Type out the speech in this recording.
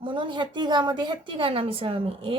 म्हणून ह्या तिघामध्ये ह्या तिघांना मिसळलं मी.